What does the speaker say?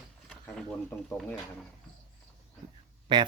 ข้างบนตรงๆเลยครับ 8